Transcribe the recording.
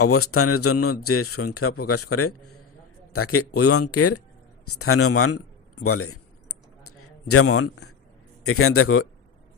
অবস্থানের জন্য যে সংখ্যা প্রকাশ করে তাকে ওই অঙ্কের স্থানীয় মান বলে। যেমন এখানে দেখো।